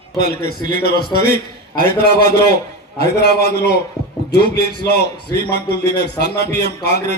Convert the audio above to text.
రూపాయలకి సిలిండర్ వస్తుంది. హైదరాబాద్ లో జూబ్లీహిల్స్ లో శ్రీమంతులు తినే సన్న బియ్యం కాంగ్రెస్.